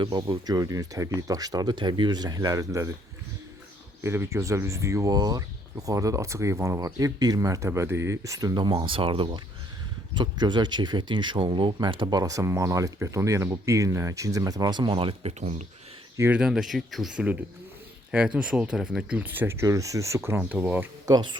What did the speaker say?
Bax bu gördüyünüz təbii daşlardır, təbii öz rənglərindədir. Belə bir gözəl üzlüyü var. Yuxarıda da açıq eyvanı var. Ev bir mərtəbədir, üstündə mansardı var. Çox gözəl keyfiyyətli inşa olunub. Mərtəbə arası monolit betondur. Yəni bu bir ilə ikinci mərtəbə arası monolit betondur. Yerdən də ki kürsülüdür. Həyətin sol tərəfində gül çiçək görürsüz, su krantı var. Qaz.